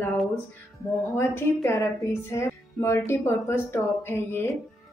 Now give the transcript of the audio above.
Blouse. बहुत ही प्यारा piece है, मल्टीपर्पज़ टॉप है ये।